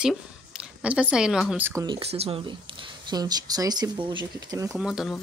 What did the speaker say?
Mas vai sair no Arrume-se Comigo, vocês vão ver. Gente, só esse bojo aqui que tá me incomodando. Vou